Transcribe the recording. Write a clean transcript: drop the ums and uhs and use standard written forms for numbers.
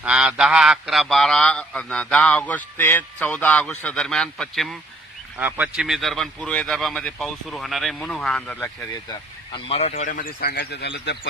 10, 11, 12, 10 August ते 14 August दरम्यान पश्चिम विदर्भ आणि पूर्व विदर्भामध्ये पाऊस सुरू होणार आहे, म्हणून हा अंदाज लक्षात घ्यायचा. आणि मराठवाड्यामध्ये सांगायचं झालं तर.